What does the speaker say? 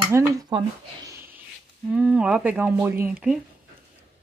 Morrendo de fome. Ó, pegar um molhinho aqui.